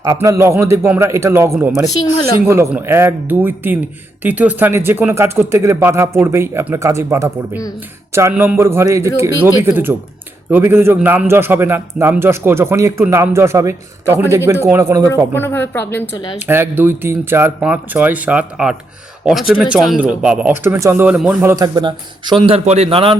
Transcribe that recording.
আপনার লগ্ন দেখবো আমরা, এটা লগ্ন মানে সিংহ। সিংহ লগ্ন। 1 2 3, তৃতীয় স্থানে যে কোনো কাজ করতে গেলে বাধা পড়বেই, আপনার কাজে বাধা পড়বে। 4 নম্বর ঘরে এই যে রবি কেতু যোগ, রবি কেতু যোগ, নাম যশ হবে না। নাম যশ যখনই একটু নাম যশ হবে তখনই দেখবেন কোনো না কোনোভাবে প্রবলেম, কোনোভাবে প্রবলেম চলে আসবে। 1 2 3 4 5 6 7 8, অষ্টমে চন্দ্র। বাবা, অষ্টমে চন্দ্র বলে মন ভালো থাকবে না। সন্ধ্যার পরে নানান।